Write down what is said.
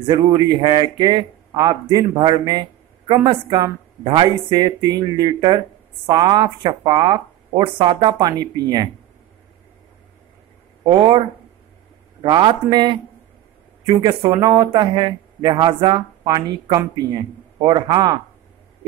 ज़रूरी है कि आप दिन भर में कम से कम 2.5 से 3 लीटर साफ़ शफाफ और सादा पानी पिएं। और रात में चूँकि सोना होता है, लिहाजा पानी कम पिएं। और हाँ,